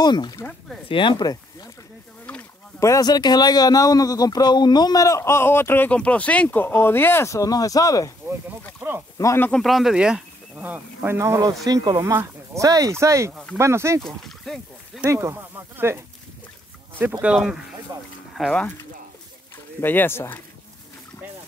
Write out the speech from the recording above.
Uno. Siempre. Siempre. Puede ser que se le haya ganado uno que compró un número o otro que compró 5 o 10 o no se sabe. O el que no compró. No, no compraron de 10. Ajá. Ay, no, los 5 los más. 6, 6. Bueno, 5. 5. 5. Sí. Sí, porque don... Ahí va. Belleza.